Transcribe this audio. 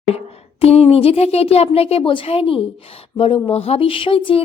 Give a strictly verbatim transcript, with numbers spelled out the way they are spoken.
তিনি নিজে থেকে এটি আপনাকে বোঝায়নি, বরং মহাবিশ্বই চেয়ে।